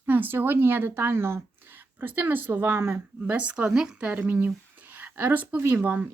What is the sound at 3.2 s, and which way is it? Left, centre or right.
Speech, centre.